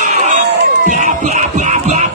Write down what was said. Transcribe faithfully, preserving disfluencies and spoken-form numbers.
Ba, ba, ba, ba.